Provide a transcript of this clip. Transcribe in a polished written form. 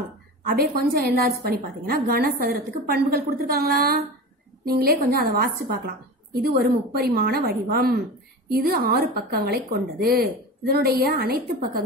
அப்படியே கொஞ்சம் என்லார்ஜ் பண்ணி பார்த்தீங்கன்னா கனசதுரத்துக்கு பண்புகள் கொடுத்துருக்காங்களா? நீங்களே கொஞ்சம் அதை வாசிச்சு பார்க்கலாம். இது ஒரு முப்பரிமாண வடிவம். இது 6 பக்கங்களை கொண்டது. இதனுடைய அனைத்து பக்கங்களும்.